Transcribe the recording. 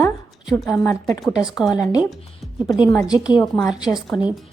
మడత పెట్టి కుట్టేసుకోవాలండి. ఇప్పుడు దీని మధ్యకి ఒక మార్క్ చేసుకుని.